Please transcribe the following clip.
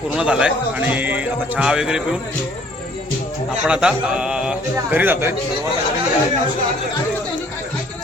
पूर्ण झाला आहे आणि आता चहा वगैरे पिऊन आपण आता घरी जातोय. सर्व आता घरी निघाले.